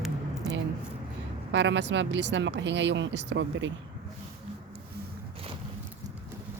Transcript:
Ayan. Para mas mabilis na makahinga yung strawberry.